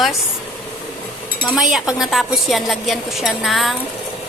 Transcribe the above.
Mamaya pag natapos yan, lagyan ko siya ng